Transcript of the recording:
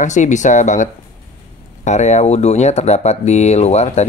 Sih bisa banget. Area wudhunya terdapat di luar. Tadi.